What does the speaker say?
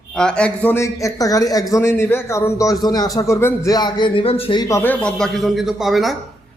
একজনেই একটা গাড়ি একজনেই নিবে, কারণ 10 জনে আশা করবেন যে আগে নেবেন সেই পাবে, বাদ বাকি জন কিন্তু পাবে না।